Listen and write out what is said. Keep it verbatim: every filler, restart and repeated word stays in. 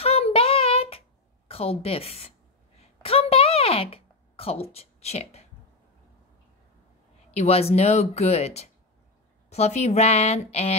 Come back, called Biff. Come back, called Chip. It was no good. Pluffy ran and